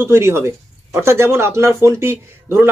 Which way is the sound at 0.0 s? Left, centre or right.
Right.